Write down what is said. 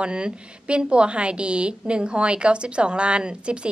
ນ, ປິ່ນປົວຫາຍດີ 192 ລ້ານ